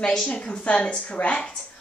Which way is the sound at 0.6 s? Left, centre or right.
Centre.